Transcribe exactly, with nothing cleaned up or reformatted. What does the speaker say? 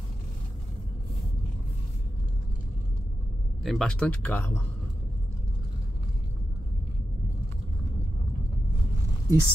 Tem bastante carro. E